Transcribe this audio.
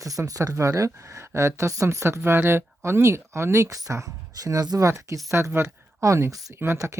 To są serwery. To są serwery Onyxa. Się nazywa taki serwer Onyx i ma takie.